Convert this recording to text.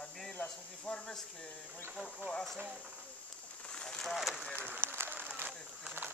También las uniformes que muy poco hacen acá en esta institución.